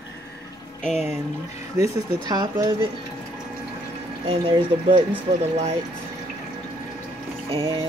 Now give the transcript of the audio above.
And this is the top of it. And there's the buttons for the lights. And